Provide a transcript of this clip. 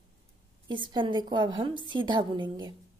इस फंदे को अब हम सीधा बुनेंगे।